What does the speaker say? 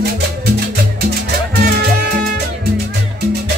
(no speech)